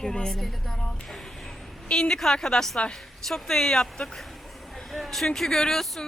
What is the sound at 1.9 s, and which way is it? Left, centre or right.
A woman's voice, centre.